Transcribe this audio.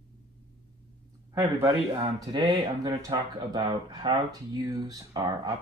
Hi everybody, today I'm going to talk about how to use our